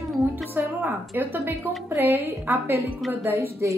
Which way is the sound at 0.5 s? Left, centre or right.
Right.